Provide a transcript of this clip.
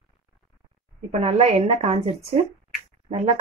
இப்போ நல்லா எண்ணெய் காஞ்சிருச்சு. நல்லா